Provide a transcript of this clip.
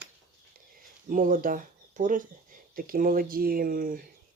Молода пора, такі молоді.